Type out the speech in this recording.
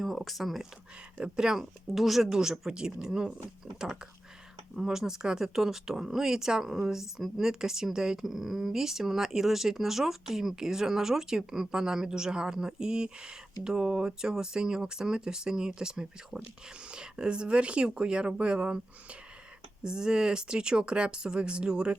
Оксамиту. Прям дуже-дуже подібний. Ну, так, можна сказати, тон в тон. Ну і ця нитка 798, вона і лежить на жовтій панамі дуже гарно, і до цього синього оксамиту і синьої тасьми підходить. З верхівку я робила з стрічок репсових з люрика.